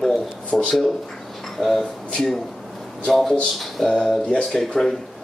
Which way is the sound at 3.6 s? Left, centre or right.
Centre.